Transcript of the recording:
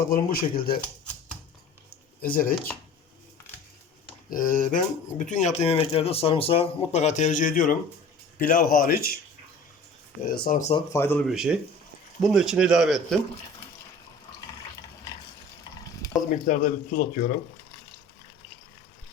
Sarımsaklarımı bu şekilde ezerek ben bütün yaptığım yemeklerde sarımsağı mutlaka tercih ediyorum. Pilav hariç. Sarımsak faydalı bir şey. Bunu da içine ilave ettim. Az miktarda bir tuz atıyorum.